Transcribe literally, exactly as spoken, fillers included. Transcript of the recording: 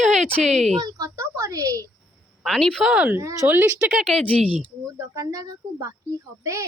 হয়েছে? ফল কত করে? পানি ফল চল্লিশ টাকা কেজি। ও দোকানদার কাকু, বাকি হবে?